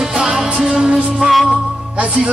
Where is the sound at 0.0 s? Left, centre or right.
Centre.